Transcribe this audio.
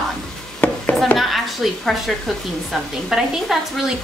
Because I'm not actually pressure cooking something, but I think that's really